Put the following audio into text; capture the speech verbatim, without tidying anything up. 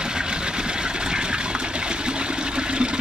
(no speech)